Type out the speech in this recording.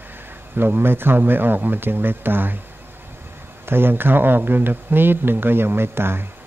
ลมไม่เข้าไม่ออกมันจึงได้ตาย ถ้ายังเข้าออกอยู่สักนิดหนึ่งก็ยังไม่ตาย